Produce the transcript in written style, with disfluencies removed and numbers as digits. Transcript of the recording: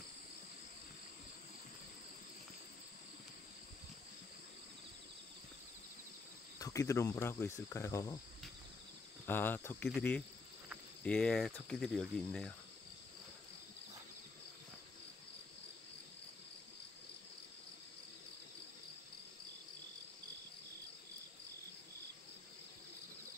토끼들은 뭐라고 있을까요? 아, 토끼들이, 예, 토끼들이 여기 있네요.